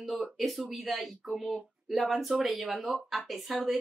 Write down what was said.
Es su vida y cómo la van sobrellevando a pesar de.